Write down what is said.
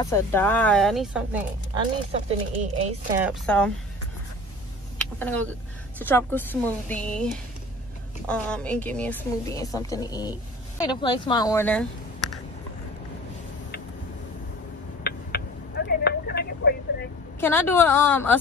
To die. I need something to eat ASAP. So I'm gonna go to Tropical Smoothie and get me a smoothie and something to eat. I need to place my order. Okay, ma'am, what can I get for you today? Can I do a